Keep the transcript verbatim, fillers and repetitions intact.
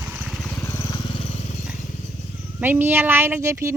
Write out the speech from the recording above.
ไม่มีอะไรแล้วยายพิน